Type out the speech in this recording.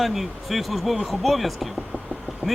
Своїх службових обов'язків.